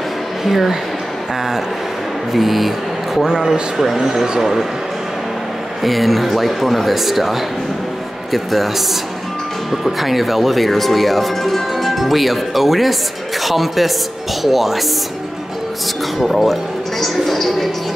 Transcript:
Here at the Coronado Springs Resort in Lake Buena Vista. Get this. Look what kind of elevators we have. We have Otis Compass Plus. Scroll it.